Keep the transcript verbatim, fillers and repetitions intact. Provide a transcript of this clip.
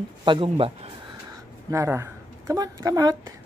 Pagong ba? Nara. Come on, come out.